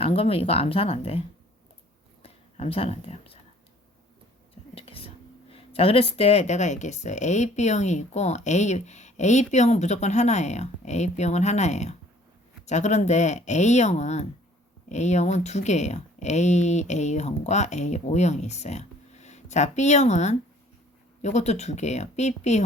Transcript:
안 그러면 이거 암산 안 돼. 암산 안 돼, 암산 안 돼. 자, 이렇게 해서. 자, 그랬을 때 내가 얘기했어요. AB형이 있고, AB형은 무조건 하나예요. AB형은 하나예요. 자, 그런데 A형은 두 개예요. AA형과 AO형이 있어요. 자, B형은 요것도 두 개예요. BB형.